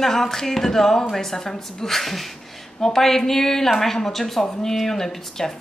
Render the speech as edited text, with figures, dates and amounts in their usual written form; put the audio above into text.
De rentrer de dehors, ben ça fait un petit bout. Mon père est venu, la mère et mon chum sont venus, on a bu du café.